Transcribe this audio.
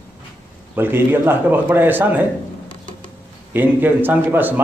बल्कि ये भी अल्लाह का बहुत बड़ा एहसान है कि इनके इंसान के पास।